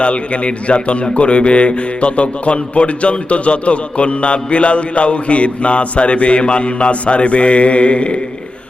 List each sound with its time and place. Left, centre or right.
0.0 s speech: left